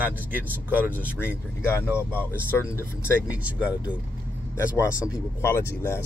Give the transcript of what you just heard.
Not just getting some colors and screen print. You gotta know about it's certain different techniques you gotta do. That's why some people quality lasts.